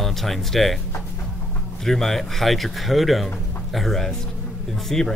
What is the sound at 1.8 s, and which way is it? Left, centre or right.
Speech, centre.